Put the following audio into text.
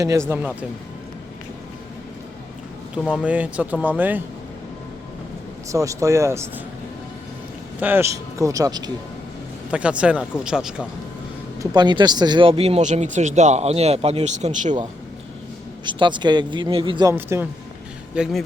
Nie znam na tym. Tu mamy, co to mamy? Coś to jest. Też kurczaczki. Taka cena kurczaczka. Tu pani też coś robi, może mi coś da. A nie, pani już skończyła. Sztackę, jak mnie widzą w tym, jak mnie